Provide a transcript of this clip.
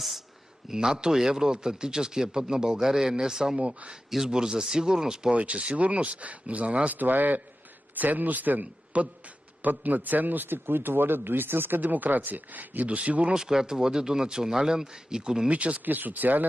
НАТО и евроатлантическия път на България е не само избор за сигурност, повече сигурност, но за нас това е ценностен път, път на ценности, които водят до истинска демокрация и до сигурност, която води до национален, икономически, социален.